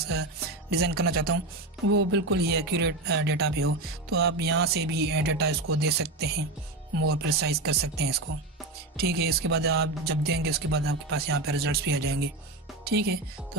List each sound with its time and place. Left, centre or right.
0.1 s music: right
2.0 s speech: right
8.3 s speech: right
8.9 s speech: right